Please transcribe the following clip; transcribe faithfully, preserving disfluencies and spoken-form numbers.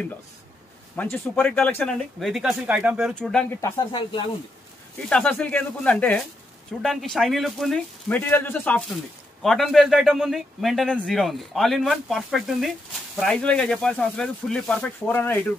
Blouse మంచి super hit collection అండి. Vedika silk item పేరు. చూడడానికి టసర్ సిల్క్ లాగా ఉంది. ఈ టసర్ సిల్క్ ఎందుకు ఉందంటే చూడడానికి షైనీ లుక్ ఉంది, మెటీరియల్ చూస్తే సాఫ్ట్ ఉంది, cotton based item ఉంది, మెయింటెనెన్స్ జీరో ఉంది, all in one perfect ఉంది. ప్రైస్ లో ఇక చెప్పాల్సిన అవసరం లేదు, fully perfect four hundred eighty.